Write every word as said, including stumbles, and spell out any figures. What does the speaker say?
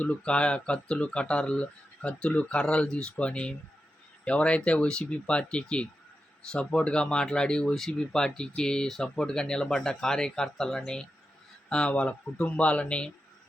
కత్తులు కటార్లు కత్తులు కర్రలు తీసుకొని ఎవరైతే వైసీపీ పార్టీకి సపోర్ట్గా మాట్లాడి వైసీపీ పార్టీకి సపోర్ట్గా నిలబడ్డ కార్యకర్తలని, వాళ్ళ కుటుంబాలని.